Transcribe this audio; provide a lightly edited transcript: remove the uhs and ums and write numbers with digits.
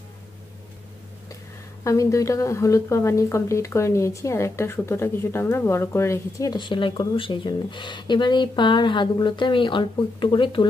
আমি দুইটা হলুদ পা বানিয়ে কমপ্লিট করে নিয়েছি, আর একটা সুতোটা কিছুটা আমরা বড় করে রেখেছি, এটা সেলাই করব সেই জন্য। এবার এই পা আর হাতগুলোতে আমি অল্প একটু করে তুলা।